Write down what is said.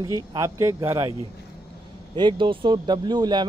की आपके घर आएगी। एक दोस्तों W11।